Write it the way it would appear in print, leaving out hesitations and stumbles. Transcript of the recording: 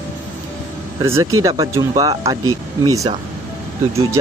Rezeki dapat jumpa adik Miza. 7 jam.